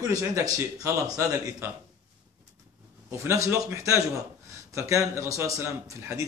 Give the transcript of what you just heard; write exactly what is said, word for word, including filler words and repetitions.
يكونش عندك شيء، خلاص هذا الإيثار، وفي نفس الوقت محتاجها. فكان الرسول صلى الله عليه وسلم في الحديث.